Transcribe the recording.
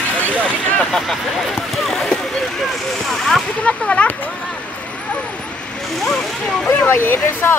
Oye, vaya.